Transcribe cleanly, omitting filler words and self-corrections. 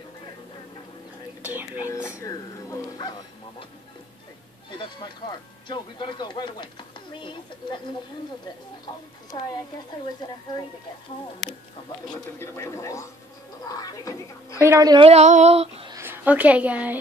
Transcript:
Damn it. Hey, that's my car. Joan, we've got to go right away. Please let me handle this. Sorry, I guess I was in a hurry to get home. I'm not going to let them get away with this. Okay, guys.